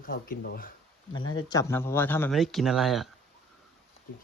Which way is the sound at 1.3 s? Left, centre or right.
Centre.